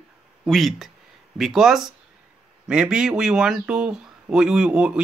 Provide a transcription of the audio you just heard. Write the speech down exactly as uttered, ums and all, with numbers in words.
with, because maybe we want to we, we, we.